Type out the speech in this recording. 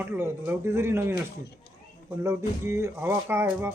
म्हटलं तर लवटी जरी नवीन असली पण लवटीची हवा काय आहे बा?